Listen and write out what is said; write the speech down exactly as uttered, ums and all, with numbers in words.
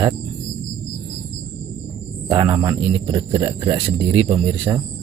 Tanaman ini bergerak-gerak sendiri pemirsa.